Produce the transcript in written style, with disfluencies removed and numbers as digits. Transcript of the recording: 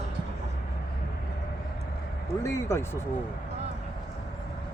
꼴리가 있어서.